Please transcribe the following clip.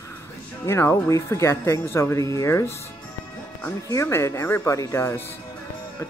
You know, we forget things over the years. I'm human. Everybody does. But